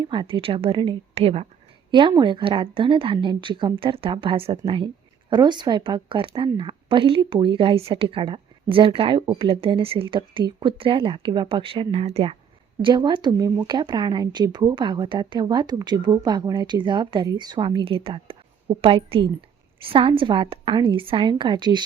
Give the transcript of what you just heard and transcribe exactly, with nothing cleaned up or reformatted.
मातेच्या बरणीत ठेवा. यामुळे घरात धनधान्यांची कमतरता भासत नाही. रोज स्वयंपाक करताना पहिली पोळी गायीसाठी काढा. जर गाय उपलब्ध नसेल तर ती कुत्र्याला किंवा पक्ष्यांना द्या. जेव्हा तुम्ही मुक्या प्राण्यांची भूक भागवता तेव्हा तुमची भूक भागवण्याची जबाबदारी स्वामी घेतात. उपाय तीन, सांजवात आणि सायंकाळची.